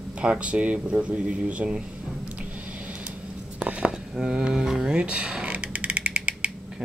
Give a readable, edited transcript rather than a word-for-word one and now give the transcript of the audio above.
Epoxy, whatever you're using. Alright.